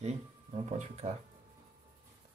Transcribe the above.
Ok? Não pode ficar.